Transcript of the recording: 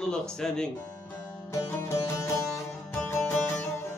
Senin.